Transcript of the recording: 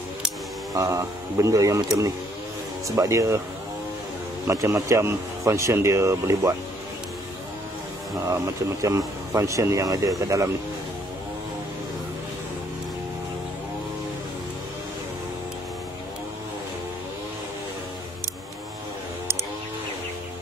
Benda yang macam ni. Sebab dia macam-macam function dia boleh buat. Macam-macam function yang ada kat dalam ni.